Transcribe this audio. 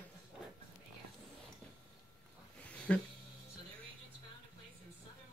So their agents found a place in southern.